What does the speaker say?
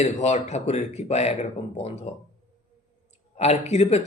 ঘর ঠাকুরের কৃপায় একরকম বন্ধ। আর কিরূপে।